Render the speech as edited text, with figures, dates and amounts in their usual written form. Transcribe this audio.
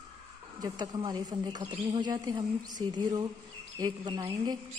जब तक हमारे फंदे ख़त्म नहीं हो जाते हम सीधी रो एक बनाएंगे।